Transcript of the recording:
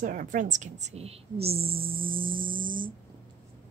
So our friends can see. Zzz.